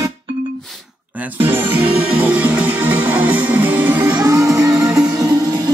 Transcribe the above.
That's four.